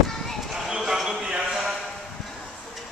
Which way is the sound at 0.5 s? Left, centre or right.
Centre.